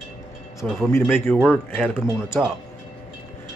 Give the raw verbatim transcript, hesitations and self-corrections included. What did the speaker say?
So for me to make it work, I had to put them on the top.